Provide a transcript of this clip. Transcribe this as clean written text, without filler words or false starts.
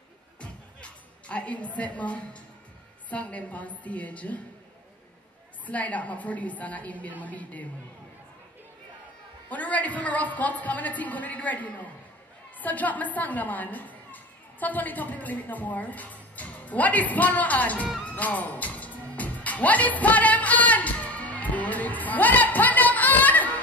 I him set my song them on stage. Slide out my producer and I him build my beat them. Are you ready for my rough cuts? Come and I think you did ready now. So drop my song now, man. So turn it up a little bit no more. What is for no hand? No. What is for them hand? What is for them hand?